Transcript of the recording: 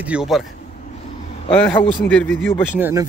فيديو برك، أنا نحوس ندير فيديو باش.